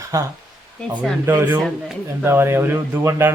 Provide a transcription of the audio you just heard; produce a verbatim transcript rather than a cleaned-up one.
അവളുടെ ഒരു എന്താ പറയാ ഒരു ഇതുകൊണ്ടാണ്.